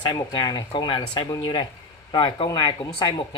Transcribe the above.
Size 1000 này, con này là size bao nhiêu đây? Rồi con này cũng size 1000.